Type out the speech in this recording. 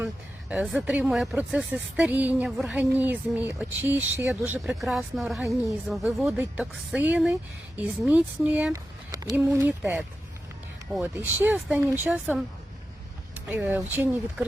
Затримує процеси старіння в організмі, очищує дуже прекрасно організм, виводить токсини і зміцнює імунітет. От. І ще останнім часом вчені відкрили.